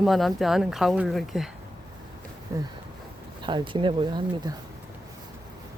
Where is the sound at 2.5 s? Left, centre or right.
Centre.